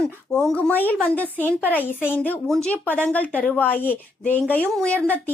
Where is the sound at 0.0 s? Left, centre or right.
Centre.